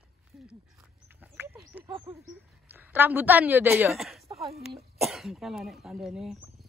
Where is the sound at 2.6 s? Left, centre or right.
Centre.